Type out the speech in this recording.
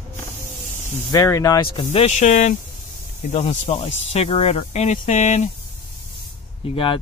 Very nice condition. It doesn't smell like cigarette or anything. You got